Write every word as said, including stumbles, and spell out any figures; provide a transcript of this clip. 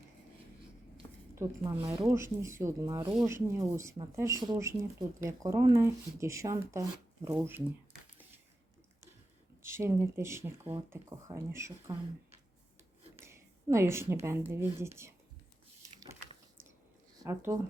Tu mamy różnie, siódma różnie, ósma też różnie, tu dwie korony i dziesiąta różnie. Trzy identyczne kwoty, kochani, szukamy. No już nie będę widzieć. A tu.